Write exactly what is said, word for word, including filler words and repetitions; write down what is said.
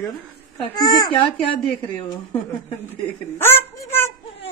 काकी जी क्या क्या देख रहे हो? देख रही।